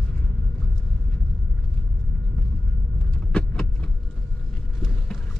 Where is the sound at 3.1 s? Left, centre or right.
Centre.